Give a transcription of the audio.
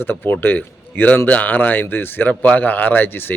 போட்டு இறந்து ஆராய்ந்து சிறப்பாக ஆராய்ச்சி.